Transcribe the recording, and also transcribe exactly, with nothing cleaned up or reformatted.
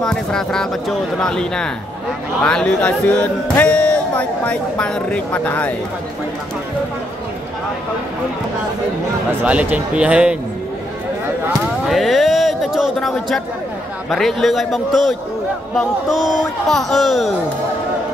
មកនេះស្រាលស្រាលបញ្ចូលទៅដល់លីណា បានលើកឲ្យសឿនហេបែកបែកបានរីកបាត់ទៅហើយ។ បាទ ស្វាយលេខចេញពីហេង ហេងទៅចូលទៅដល់វិចិត្រ បារីកលើកឲ្យបងទូច បងទូចបោះអឺ។